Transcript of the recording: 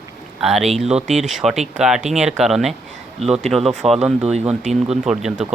আর এই লতির সঠিক কাটিংয়ের কারণে লতির হলো ফলন 2 গুণ 3 গুণ পর্যন্ত।